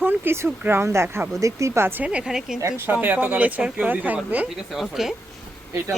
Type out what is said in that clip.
এখন কিছু গ্রাউন্ড দেখাবো, দেখতেই পাচ্ছেন এখানে কিন্তু একসাথে এত কালেকশন কেউ দিতে পারবে না, ঠিক আছে? ওকে। এটা।